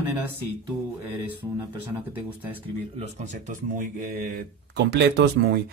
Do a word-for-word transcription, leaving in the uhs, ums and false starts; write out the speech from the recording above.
Manera, si tú eres una persona que te gusta escribir los conceptos muy eh, completos, muy.